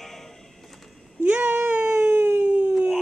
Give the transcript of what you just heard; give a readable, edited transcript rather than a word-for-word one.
Yay!